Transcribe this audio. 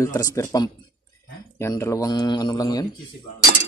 Transfer pump. Yan, dalawang ano lang yan.